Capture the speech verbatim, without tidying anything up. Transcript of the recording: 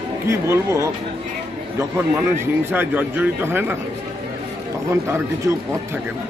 কি বলবো, যখন মানুষ হিংসায় জর্জরিত হয় না, তখন তার কিছু পথ থাকে না।